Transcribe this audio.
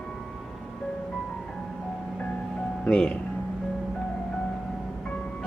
นี่